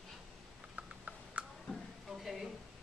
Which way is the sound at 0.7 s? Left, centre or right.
Right.